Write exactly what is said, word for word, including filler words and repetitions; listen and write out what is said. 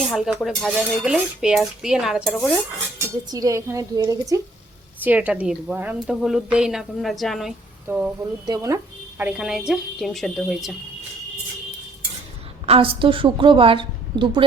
হালকা করে ভাজা হয়ে গেলে পেঁয়াজ দিয়ে নাড়াচাড়া করে যে চিড়ে এখানে ধুয়ে রেখেছি, চিড়েটা দিয়ে দেবো। আর আমি তো হলুদ দেই না, তোমরা জানোই, তো হলুদ দেবো না। আর এখানে এই যে ডিম সেদ্ধ হয়েছে। আজ তো শুক্রবার, দুপুরে।